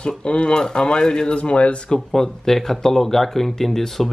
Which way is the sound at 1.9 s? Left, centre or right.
Centre.